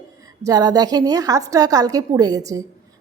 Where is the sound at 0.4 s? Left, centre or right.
Centre.